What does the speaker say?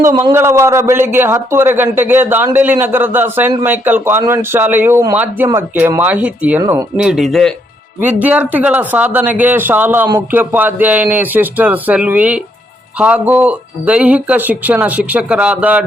ಮಂಗಳವಾರ ಬೆಳಿಗ್ಗೆ 10:30 ಗಂಟೆಗೆ ದಾಂಡೇಲಿ ನಗರದ Saint Michael convent ಶಾಲೆಯು ಮಾಧ್ಯಮಕ್ಕೆ ಮಾಹಿತಿಯನ್ನು ನೀಡಿದೆ. ವಿದ್ಯಾರ್ಥಿಗಳ ಸಾಧನೆಗೆ ಶಾಲಾ ಮುಖ್ಯೋಪಾಧ್ಯಾಯಿನಿ ಸಿಸ್ಟರ್ ಸೆಲ್ವಿ ಹಾಗೂ ದೈಹಿಕ ಶಿಕ್ಷಣ ಶಿಕ್ಷಕರಾದ.